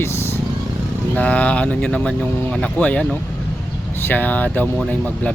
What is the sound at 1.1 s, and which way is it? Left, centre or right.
Speech, centre.